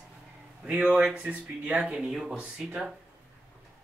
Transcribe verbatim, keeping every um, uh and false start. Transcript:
V O X speed yake ni u cos theta.